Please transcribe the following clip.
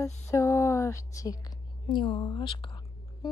Красавчик. Няшка.